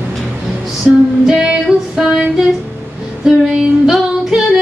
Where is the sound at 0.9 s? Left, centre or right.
Centre.